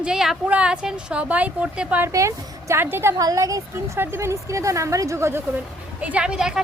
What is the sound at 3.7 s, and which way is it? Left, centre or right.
A woman's voice, right.